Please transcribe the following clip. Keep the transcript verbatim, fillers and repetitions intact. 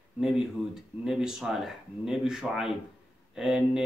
Nebi Huud, Nebi Saalex, Nebi Shucayb.